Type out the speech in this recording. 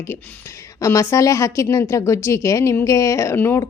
ಮಸಾಲೆ ಹಾಕಿದ ನಂತರ ಗೊಜ್ಜಿಗೆ ನಿಮಗೆ.